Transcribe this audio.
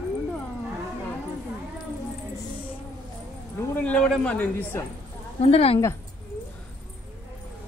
నువ్వు కూడా నిలబడమ్మా, నేను తీస్తాను. ఉండరా ఇంకా.